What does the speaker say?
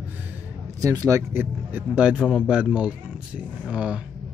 It seems like it died from a bad molt. Let's see.